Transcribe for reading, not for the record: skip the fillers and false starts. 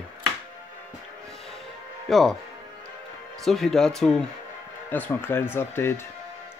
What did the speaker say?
Ja, so viel dazu. Erstmal ein kleines Update.